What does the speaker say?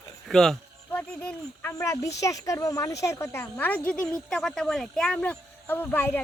ক। প্রতিদিন আমরা বিশ্বাস করব মানুষের কথা, মানুষ যদি মিথ্যা কথা বলে তে আমরা হবো ভাইরাল।